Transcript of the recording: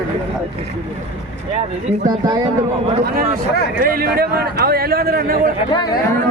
ಇಂಥ ತಾಯಂದ್ರು.